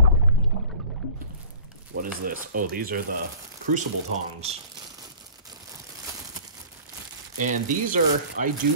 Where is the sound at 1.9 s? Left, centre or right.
Right.